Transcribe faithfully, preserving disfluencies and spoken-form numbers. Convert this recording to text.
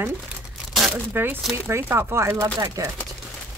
That was very sweet, very thoughtful. I love that gift.